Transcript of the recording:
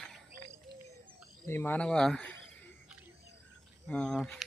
ಈ ಮಾನವ.